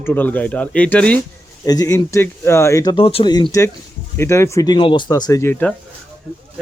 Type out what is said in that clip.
Total গাড়িটা। আর এটারই এই যে ইনটেক, এটা তো হচ্ছে ইনটেক, এটারই ফিটিং অবস্থা আছে। এই যে এটা।